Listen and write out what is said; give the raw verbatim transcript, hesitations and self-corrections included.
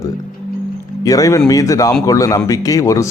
இறைவன் மீது நாம் கொள்ளும் நம்பிக்கை ஒரு.